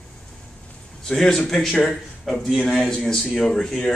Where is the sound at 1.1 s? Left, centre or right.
Centre.